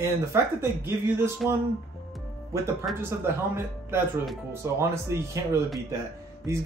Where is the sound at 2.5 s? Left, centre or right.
Centre.